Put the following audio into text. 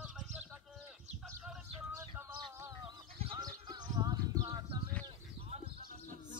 ميت جي تڪڙ ڪن تمام، کڻ کڻ وائي وات ۾، منزل ڪن.